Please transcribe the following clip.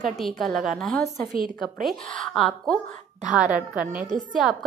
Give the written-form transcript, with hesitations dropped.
का टीका लगाना है और सफ़ेद कपड़े आपको धारण करने हैं, तो इससे आपका।